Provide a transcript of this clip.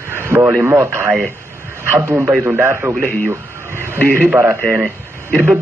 Dhoolimoo tahaye hadduunbaydun dhaar xoog leh iyo dhiiri barateene. Irbad.